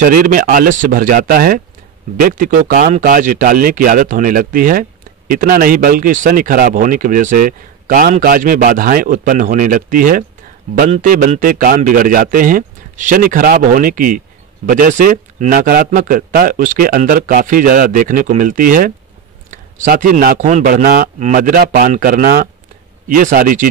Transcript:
शरीर में आलस्य भर जाता है, व्यक्ति को काम काज टालने की आदत होने लगती है। इतना नहीं बल्कि शनि खराब होने की वजह से काम काज में बाधाएं उत्पन्न होने लगती है, बनते बनते काम बिगड़ जाते हैं। शनि खराब होने की वजह से नकारात्मकता उसके अंदर काफ़ी ज़्यादा देखने को मिलती है। साथ ही नाखून बढ़ना, मदिरा पान करना, ये सारी चीज़।